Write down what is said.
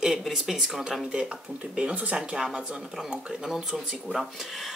E ve li spediscono tramite appunto eBay, non so se anche Amazon, però non credo, non sono sicura.